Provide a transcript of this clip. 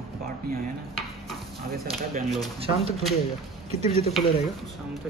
Part नहीं आया ना, आगे से आता है बेंगलोर। शाम तक थोड़ी आएगा। कितने बजे तक खुला रहेगा? शाम तक।